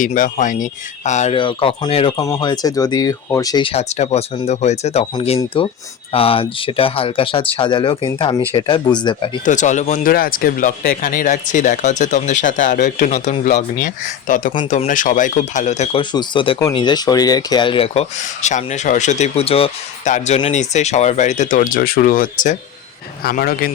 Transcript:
কিংবা হয়নি। আর কখনো এরকমও হয়েছে যদি ওর সেই সাজটা পছন্দ হয়েছে, তখন কিন্তু সেটা হালকা সাজ সাজালেও কিন্তু আমি সেটা বুঝতে পারি। তো চলো বন্ধুরা, আজকে ব্লগটা এখানেই রাখছি। দেখা হচ্ছে তোমাদের সাথে আরও একটু নতুন ব্লগ নিয়ে। ততক্ষণ তোমরা সবাই খুব ভালো থেকো, সুস্থ থেকো, নিজের শরীরের খেয়াল রেখো। সামনে সরস্বতী পুজো, তার জন্য নিশ্চয়ই সবার বাড়িতে তোড়জোড় শুরু হচ্ছে। আমারও কিন্তু।